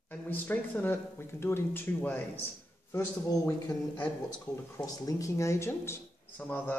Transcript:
And we strengthen it, we can do it in two ways. First of all, we can add what's called a cross-linking agent, some other